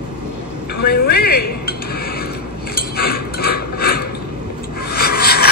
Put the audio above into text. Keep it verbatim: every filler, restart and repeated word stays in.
My way.